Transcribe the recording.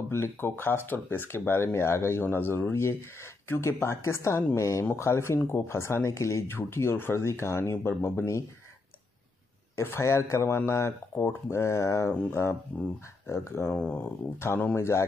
Public को ख़ास तौर पे इसके बारे में आगाही होना ज़रूरी है, क्योंकि पाकिस्तान में मुखालिफिन को फंसाने के लिए झूठी और फ़र्ज़ी कहानियों पर मबनी FIR करवाना, कोर्ट थानों में जा।